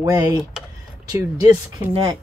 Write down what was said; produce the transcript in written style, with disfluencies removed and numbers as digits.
Way to disconnect.